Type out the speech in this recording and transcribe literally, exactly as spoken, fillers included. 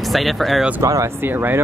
Excited for Ariel's Grotto. I see it right